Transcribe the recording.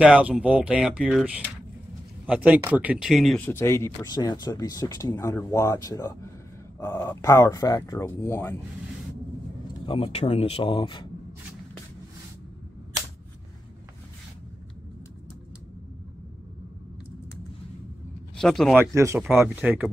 2,000 volt amperes. I think for continuous it's 80%, so it'd be 1,600 watts at a power factor of 1. I'm going to turn this off. Something like this will probably take